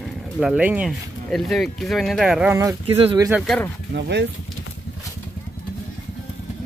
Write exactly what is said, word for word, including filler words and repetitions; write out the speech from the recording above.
La leña. Él se quiso venir agarrado, no quiso subirse al carro. No pues.